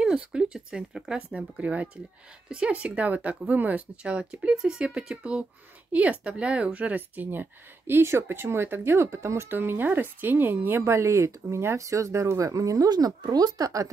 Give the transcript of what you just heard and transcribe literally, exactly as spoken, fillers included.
Минус включатся инфракрасные обогреватели. То есть я всегда вот так вымою сначала теплицы все по теплу и оставляю уже растения. И еще почему я так делаю, потому что у меня растения не болеют, у меня все здоровое. Мне нужно просто от